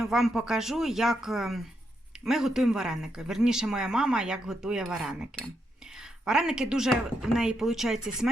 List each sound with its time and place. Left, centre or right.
0.0 s speech: centre